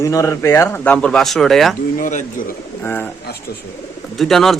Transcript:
দুই নরের পেয়ার দাম পড়বে 800 টাকা। দুই নর এক জোড়া। হ্যাঁ। 800। দুইটা নর।